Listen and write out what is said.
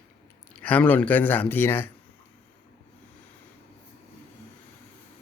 ห้ามหล่นเกิน3 ทีนะ